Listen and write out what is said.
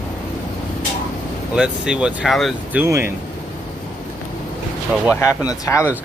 Let's see what Tyler's doing. Or what happened to Tyler's.